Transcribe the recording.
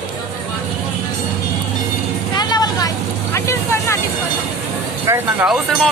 வேற level guys. அட்டி square அட்டி ஸ்கொயர். கைஸ், நாங்க அவசரமா.